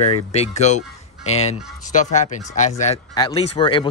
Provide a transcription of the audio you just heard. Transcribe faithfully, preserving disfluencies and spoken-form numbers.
Very big goat, and stuff happens. As at, at least we're able.